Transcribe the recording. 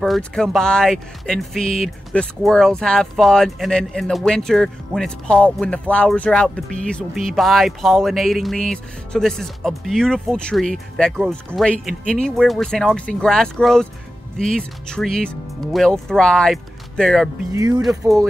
Birds come by and feed, the squirrels have fun, and then in the winter when the flowers are out, the bees will be by pollinating these. So this is a beautiful tree that grows great, and anywhere where St. Augustine grass grows, these trees will thrive. They are beautiful.